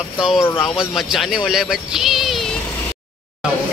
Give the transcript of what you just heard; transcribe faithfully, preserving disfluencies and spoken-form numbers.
और आवाज मचाने वाला है बच्ची।